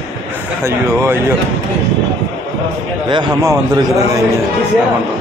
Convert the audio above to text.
ஐயோ ஐயோ, வேகமாக வந்திருக்குதுங்க இங்கே. என்ன பண்ணுறது?